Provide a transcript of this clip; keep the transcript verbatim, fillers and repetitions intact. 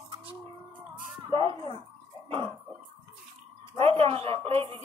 В этом же произведении.